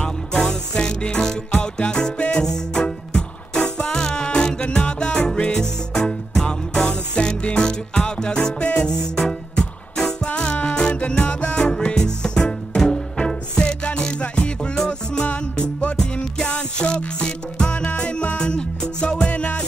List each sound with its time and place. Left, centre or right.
0.0 s music: left
2.1 s music: left
2.4 s music: centre
4.6 s music: left
8.5 s music: left
9.2 s music: centre
10.2 s music: left
14.2 s music: left
16.4 s music: left
19.2 s music: left